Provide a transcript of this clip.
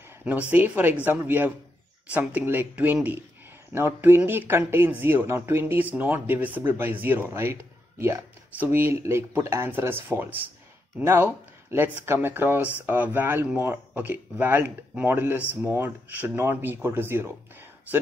Now say for example we have something like 20. Now 20 contains 0. Now 20 is not divisible by 0, right? Yeah, so we'll like put answer as false. Now let's come across val modulus mod should not be equal to 0. So